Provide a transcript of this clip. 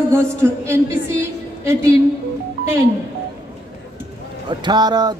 Goes to NPC 18-10. 18।